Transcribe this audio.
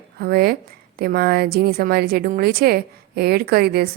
હવે તેમાં ઝીણી સમારેલી જે ડુંગળી છે એ એડ કરી દઈશું.